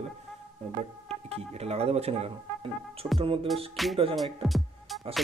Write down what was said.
But কি এটা লাগাতে পারছি না কেন? ছোট্টর মধ্যে বেশ কিউট আছে মাইকটা। আশা।